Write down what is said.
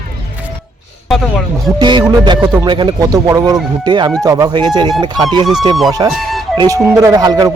কত বড় ঘুঁটেগুলো দেখো তোমরা, এখানে কত বড় বড় ঘুঁটে, আমি তো অবাক হয়ে গেছি। আর এখানে খাটিয়া সিস্টেম বসা, আর এই সুন্দরভাবে হালকার।